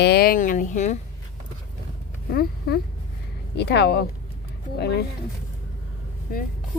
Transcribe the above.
งอันนี้ฮะ ฮะฮะ อีเถ่า เบิ่งนะ หึ